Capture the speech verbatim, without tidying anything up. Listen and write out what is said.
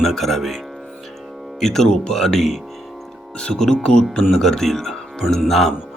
न करावे. इतर उपाधी सुखदुःख उत्पन्न करतील, पण नाम.